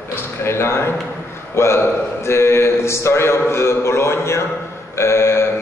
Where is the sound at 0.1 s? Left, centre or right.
Left.